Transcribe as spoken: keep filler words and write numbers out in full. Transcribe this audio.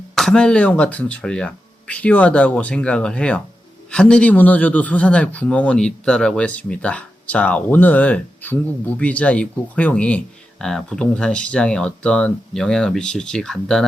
카멜레온 같은 전략 필요하다고 생각을 해요. 하늘이 무너져도 솟아날 구멍은 있다라고 했습니다. 자, 오늘 중국 무비자 입국 허용이 부동산 시장에 어떤 영향을 미칠지 간단한